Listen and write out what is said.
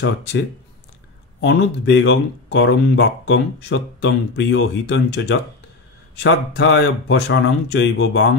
হচ্ছে অনুদ্বেগং করং বাক্যং সত্যং প্রিয় হিতঞ্চ যৎ সাধ্যায়ভ্যসানং চৈব বাং।